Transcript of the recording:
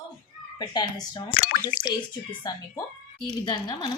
పెట్టాను మిశ్రమం. Just taste చూపిస్తాను మీకు. ఈ విధంగా మనం.